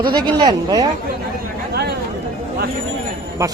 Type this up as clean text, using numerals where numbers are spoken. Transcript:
কত দিয়ে কিনলেন ভাইয়া?